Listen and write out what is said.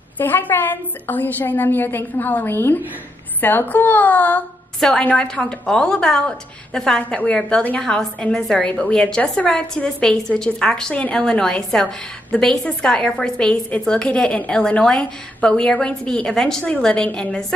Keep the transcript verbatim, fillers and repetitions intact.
Say hi, friends. Oh, you're showing them your thing from Halloween? So cool. So I know I've talked all about the fact that we are building a house in Missouri, but we have just arrived to this base, which is actually in Illinois. So the base is Scott Air Force Base. It's located in Illinois, but we are going to be eventually living in Missouri.